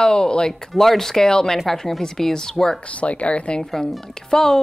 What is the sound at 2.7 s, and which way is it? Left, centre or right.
Speech, left.